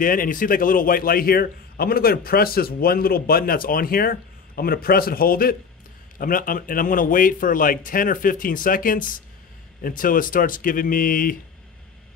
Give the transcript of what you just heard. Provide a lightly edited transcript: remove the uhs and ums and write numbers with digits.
In, and you see like a little white light here. I'm gonna go ahead and press this one little button that's on here. I'm gonna press and hold it. And I'm gonna wait for like 10 or 15 seconds until it starts giving me.